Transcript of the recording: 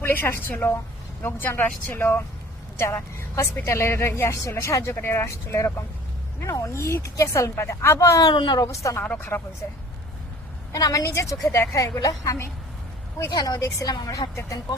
Police আসছিল, লোকজন আসছিল, যারা হসপিটালের ইয়ে আসছিল, সাহায্যকারীরা আসছিল, এরকম মানে অনেক ক্যাসাল বাদে আবার ওনার অবস্থা না আরো খারাপ হয়েছে। কারণ আমার নিজের চোখে দেখা এগুলো, আমি ওইখানেও দেখছিলাম, আমার হাঁটতে হাঁটতে।